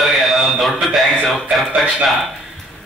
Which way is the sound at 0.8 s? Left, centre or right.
Centre.